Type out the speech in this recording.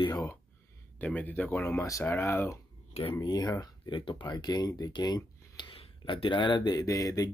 Dijo: "Te metiste con lo más sagrado, que es mi hija", directo para Game, The Game. La tiradera de